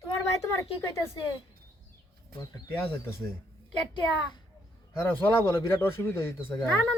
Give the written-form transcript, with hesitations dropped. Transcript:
তোমার ভাই তোমার কি কইতাছে? তো একটা টিয়া যাইতেছে। কেটিয়া? হ্যাঁ, চলা বলে বিরাট অসুবিধা হইতেছে গা। না না।